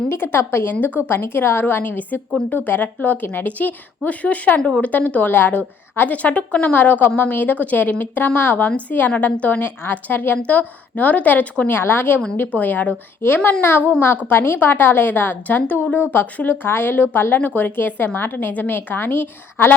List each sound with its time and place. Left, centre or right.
0.1 s a woman's voice: left
9.6 s a woman's voice: left
11.7 s a woman's voice: left
12.4 s speech: left
13.2 s a woman's voice: left
16.6 s a woman's voice: left